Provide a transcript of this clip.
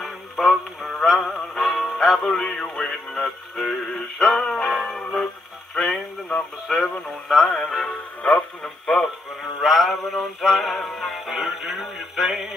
Buzzing around, happily waiting at the station. Look, train the number 709, huffing and puffing, arriving on time. Do your thing.